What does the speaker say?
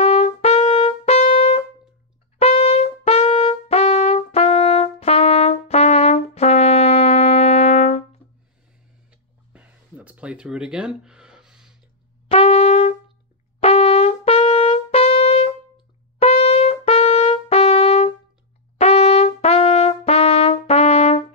Let's play through it again.